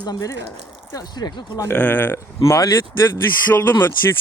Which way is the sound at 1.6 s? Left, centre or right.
Left.